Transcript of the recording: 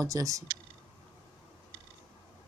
85।